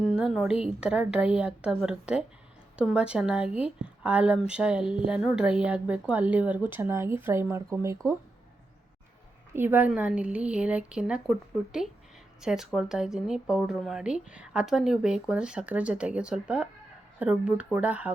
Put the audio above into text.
ಇನ್ನು ನೋಡಿ, ಈ ಥರ ಡ್ರೈ ಆಗ್ತಾ ಬರುತ್ತೆ. ತುಂಬ ಚೆನ್ನಾಗಿ ಹಾಲಂಶ ಎಲ್ಲನೂ ಡ್ರೈ ಆಗಬೇಕು, ಅಲ್ಲಿವರೆಗೂ ಚೆನ್ನಾಗಿ ಫ್ರೈ ಮಾಡ್ಕೊಬೇಕು. ಇವಾಗ ನಾನಿಲ್ಲಿ ಏಲಕ್ಕಿನ ಕುಟ್ಬಿಟ್ಟು ಸೇರಿಸ್ಕೊಳ್ತಾ ಇದ್ದೀನಿ ಪೌಡ್ರು ಮಾಡಿ. ಅಥವಾ ನೀವು ಬೇಕು ಅಂದರೆ ಸಕ್ಕರೆ ಜೊತೆಗೆ ಸ್ವಲ್ಪ ರುಬ್ಬಿಟ್ಟು ಕೂಡ.